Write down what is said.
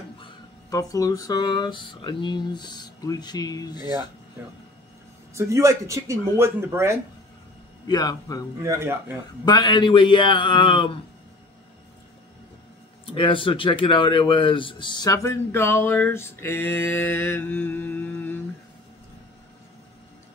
Buffalo sauce, onions, blue cheese. Yeah, yeah. So do you like the chicken more than the bread? Yeah. Yeah. But anyway, yeah, yeah, so check it out. It was $7 and